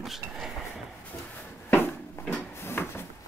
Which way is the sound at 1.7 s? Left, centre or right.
Left.